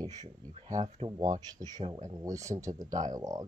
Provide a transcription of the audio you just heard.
You have to watch the show and listen to the dialogue.